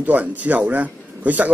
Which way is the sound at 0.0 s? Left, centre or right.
Right.